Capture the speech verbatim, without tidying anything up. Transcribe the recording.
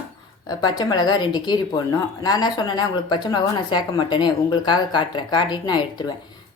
பச்சை மிளகா ரெண்டு கீரி போடணும். நான் என்ன சொன்னேன்னா, உங்களுக்கு பச்சை மிளகாவும் நான் சேர்க்க மாட்டேனே, உங்களுக்காக காட்டுறேன். காட்டிட்டு நான் எடுத்துருவேன்.